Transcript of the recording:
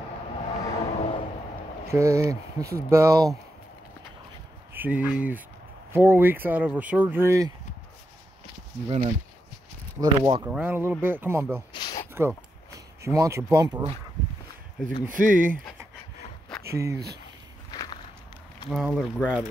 Okay, this is Belle. She's 4 weeks out of her surgery. I'm gonna let her walk around a little bit. Come on, Belle. Let's go. She wants her bumper. As you can see, she's, well, I'll let her grab it.